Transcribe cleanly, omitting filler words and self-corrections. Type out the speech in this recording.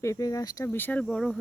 পেঁপে গাছটা বিশাল বড়।